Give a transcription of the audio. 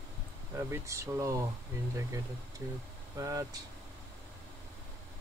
A bit slow in the get too, but.